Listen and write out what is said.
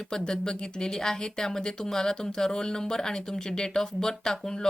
पद्धत बघितलेली आहे. त्यामध्ये तुम्हाला तुमचा रोल नंबर आणि तुमची date of birth टाकून.